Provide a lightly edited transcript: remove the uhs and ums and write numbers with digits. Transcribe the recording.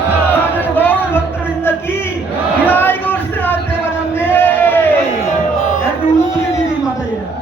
গৌর ভক্তবৃন্দ কি জয়, গৌর শ্রীনাথ প্রেমানন্দে। একটু উলুধ্বনি দিয়ে দিন মাতাজিরা।